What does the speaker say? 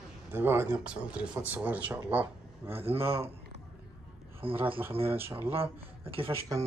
دابا غادي نقطعو طريفات صغار ان شاء الله. بعد ما خمرات الخميره ان شاء الله كيفاش.